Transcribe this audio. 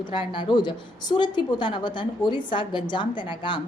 ઉત્તરાયણના રોજ સુરતથી પોતાના વતન ઓરિસ્સા ગંજામ તેના ગામ.